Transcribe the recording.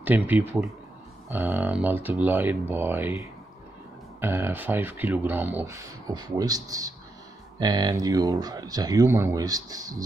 10 people multiplied by 5 kilogram of waste, and the human waste.